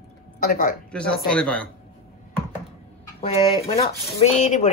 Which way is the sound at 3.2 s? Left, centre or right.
Left.